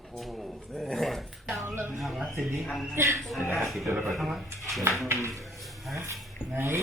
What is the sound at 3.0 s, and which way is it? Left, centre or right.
Speech, right.